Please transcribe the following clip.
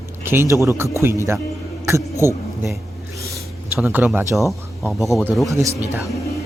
개인적으로 극호입니다. 극호. 네. 저는 그럼 마저 먹어보도록 하겠습니다.